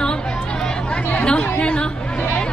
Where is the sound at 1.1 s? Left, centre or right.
Left.